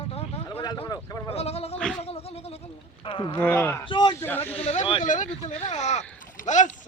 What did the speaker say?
ভালো করে জালটা মারো, খাবার মারো। বাহ। ঢুকে রে, ঢুকে রে, ঢুকে রে।